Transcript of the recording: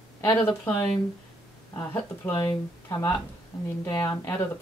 Out of the plume, hit the plume, come up and then down, out of the